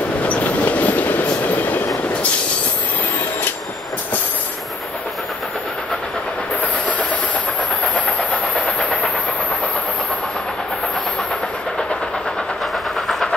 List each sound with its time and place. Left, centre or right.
0.3 s train: left
8.6 s train: centre
13.0 s train: centre